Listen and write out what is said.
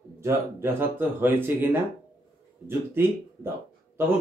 যথার্থ হয়েছে কিনা যুক্তি দাও। তখন।